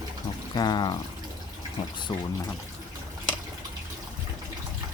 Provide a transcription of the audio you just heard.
6960 นะครับ